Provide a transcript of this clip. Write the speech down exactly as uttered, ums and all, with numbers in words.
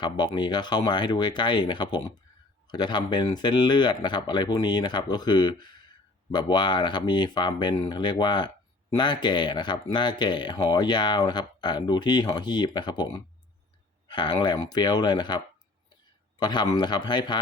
ครับบล็อกนี้ก็เข้ามาให้ดูใกล้ๆนะครับ ผมเขาจะทำเป็นเส้นเลือดนะครับ อะไรพวกนี้นะครับก็คือ แบบว่านะครับมีความเป็นเขาเรียกว่าหน้าแก่นะครับ หน้าแก่หอยาวนะครับอ่าดูที่หอหีบนะครับ ผม หางแหลมเฟี้ยวเลยนะครับ ก็ทำนะครับให้พระ